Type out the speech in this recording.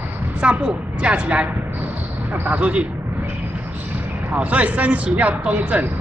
上步架起来，要打出去。好，所以身形要中正。